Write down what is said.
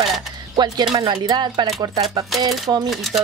para cualquier manualidad, para cortar papel, foamy y todo.